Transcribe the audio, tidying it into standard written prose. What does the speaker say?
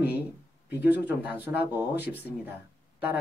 비교적 좀 단순하고 쉽습니다. 따라.